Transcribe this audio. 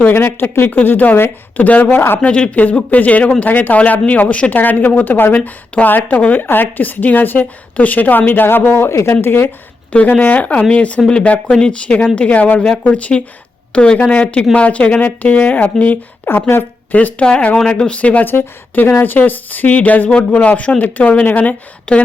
তো এখানে একটা ক্লিক করে দিতে হবে। তো দেওয়ার পর আপনার যদি ফেসবুক পেজে এরকম থাকে তাহলে আপনি অবশ্যই টাকা ইনকাম করতে পারবেন। তো আরেকটি সেটিং আছে, তো সেটাও আমি দেখাবো এখান থেকে। তো এখানে আমি সিম্পলি ব্যাক করে নিচ্ছি, এখান থেকে আবার ব্যাক করছি। তো এখানে টিক মার আছে, এখানে থেকে আপনি আপনার ফেসটা এখন একদম সেভ আছে। তো এখানে আছে সি ড্যাশবোর্ড বলে অপশন দেখতে পারবেন এখানে। তো এখানে।